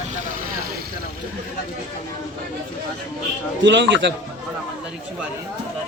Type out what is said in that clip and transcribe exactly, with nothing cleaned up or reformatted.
तू लावून घे, चल.